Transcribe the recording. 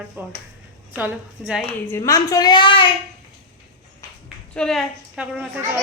পর চলো যাই। এই যে মাম চলে আয়, চলে আয়, ঠাকুরের মাথায় জল।